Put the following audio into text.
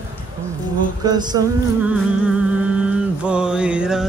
वो कसम वो।